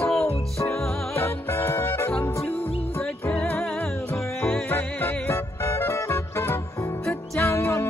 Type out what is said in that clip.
Old chum, come to the cabaret. Put down your